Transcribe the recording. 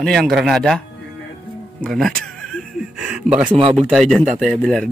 Ano yung granada? Granada. Baka sumabog tayo dyan, Tatay Abelardo.